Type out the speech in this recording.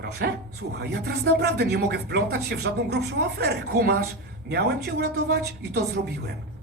Proszę? Słuchaj, ja teraz naprawdę nie mogę wplątać się w żadną grubszą aferę, kumasz? Miałem cię uratować i to zrobiłem.